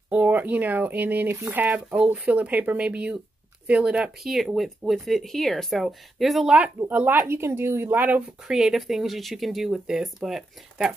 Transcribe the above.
Or, you know, and then if you have old filler paper, maybe you fill it up here with it here. So there's a lot you can do, a lot of creative things that you can do with this. But that